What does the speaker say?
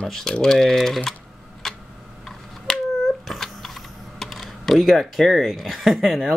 Much they weigh. What you got carrying? An